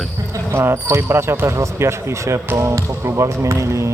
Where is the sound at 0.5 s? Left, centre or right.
Right.